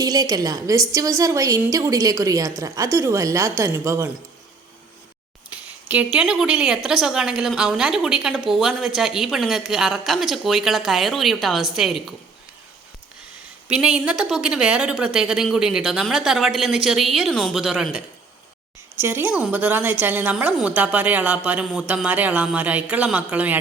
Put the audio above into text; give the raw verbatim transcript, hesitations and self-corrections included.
കുടിയിലേക്കല്ല, west Bazar വഴി എന്റെ കുടിയിലേക്കൊരു യാത്ര, അതൊരു വല്ലാത്ത അനുഭവമാണ്. കെട്ടിയോന്റെ കുടിയിൽ എത്ര സുഖമാണെങ്കിലും അവനാന്റെ കുടി കണ്ട് പോവാന്ന് വെച്ചാൽ ഈ പെണ്ണുങ്ങൾക്ക് അറക്കാൻ വെച്ച കോഴിക്കളെ കയറൂരിവിട്ട അവസ്ഥയായിരിക്കും. പിന്നെ ഇന്നത്തെ പോക്കിന് വേറൊരു പ്രത്യേകതയും കൂടി ഉണ്ട് കേട്ടോ. നമ്മളെ തറവാട്ടിൽ നിന്ന് ചെറിയൊരു നോമ്പ് തുറണ്ട്. ചെറിയ നോമ്പ് തുറന്ന് വെച്ചാൽ നമ്മളെ മൂത്താപ്പാരെ അളാപ്പാരും മൂത്തന്മാരെ അളാമാരും അയക്കുള്ള മക്കളും.